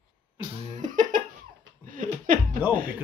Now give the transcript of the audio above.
No, because.